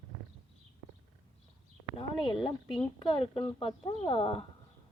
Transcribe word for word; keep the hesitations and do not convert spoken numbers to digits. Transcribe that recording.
நானும் எல்லாம் பிங்க்காக இருக்குன்னு பார்த்தா.